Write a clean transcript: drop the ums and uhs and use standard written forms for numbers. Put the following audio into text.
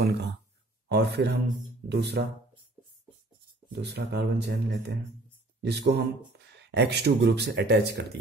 कहा। और फिर हम दूसरा कार्बन चेन लेते हैं जिसको हम X2 group से अटैच कर दिए।